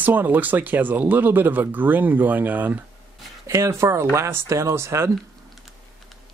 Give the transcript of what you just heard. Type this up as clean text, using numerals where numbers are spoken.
This one, it looks like he has a little bit of a grin going on. And for our last Thanos head,